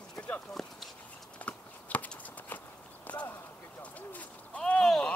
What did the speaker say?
Good job, Tony. Good job. Oh!